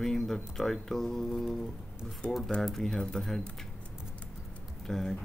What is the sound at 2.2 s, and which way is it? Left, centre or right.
Speech, left.